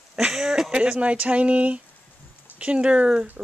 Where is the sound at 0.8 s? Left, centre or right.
Right.